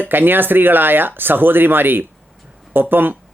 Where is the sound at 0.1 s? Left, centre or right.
Right.